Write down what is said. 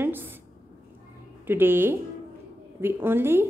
Today we only